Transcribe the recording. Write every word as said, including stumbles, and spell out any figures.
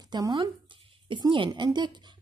تمام. اثنين، عندك.